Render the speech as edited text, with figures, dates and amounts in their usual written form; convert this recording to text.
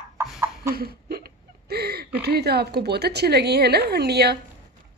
मिठू, तो आपको बहुत अच्छी लगी है ना हंडियाँ।